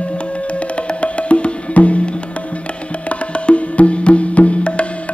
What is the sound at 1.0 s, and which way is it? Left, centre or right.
Music, left.